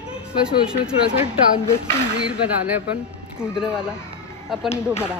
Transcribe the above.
मैं सोच रही हूँ थोड़ा सा ट्रांजेक्शन रील बना ले अपन, कूदने वाला अपन ही दो मरा।